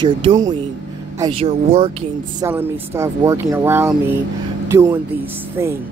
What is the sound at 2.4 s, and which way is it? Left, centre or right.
Speech, centre.